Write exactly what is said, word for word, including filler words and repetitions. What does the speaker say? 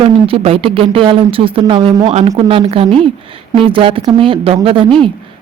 నుంచి బయటకు గెంటేయాలని చూస్తున్నావేమో అనుకున్నాను, కానీ నీ జాతకమే దొంగదని.